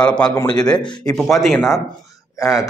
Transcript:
பார்க்க முடிஞ்சது. இப்போ பார்த்தீங்கன்னா.